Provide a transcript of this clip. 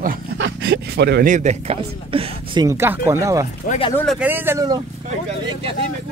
Por venir descalzo. Sin casco andaba. Oiga, Lulo, ¿qué dice, Lulo?